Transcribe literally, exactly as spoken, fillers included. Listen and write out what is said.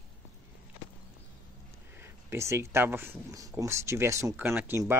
Pensei que tava como se tivesse um cano aqui embaixo.